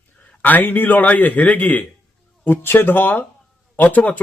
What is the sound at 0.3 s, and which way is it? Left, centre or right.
Speech, left.